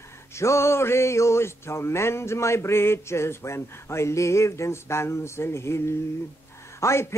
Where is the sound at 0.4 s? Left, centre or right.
Left.